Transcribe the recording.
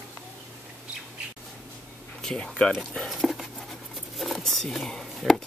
Okay, got it. Let's see. Everything.